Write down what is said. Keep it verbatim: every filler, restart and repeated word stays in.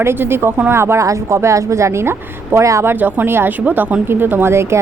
পরে যদি কখনো আবার আসবো, কবে আসবো জানি না, পরে আবার যখনই আসবো তখন কিন্তু তোমাদেরকে।